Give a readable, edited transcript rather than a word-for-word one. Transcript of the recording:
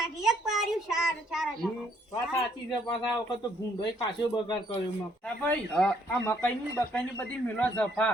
એક પાર્યું 4 4 હજાર. વાત સાચી છે. પાછા આ વખત તો ભૂંડોય ખાસો બગાડ કર્યો. હા ભાઈ, આ મકાઈની બકાઈની બધી મેલો જફા.